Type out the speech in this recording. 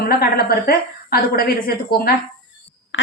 கடலைப்பருப்பு அது கூடவே இதை சேர்த்துக்கோங்க.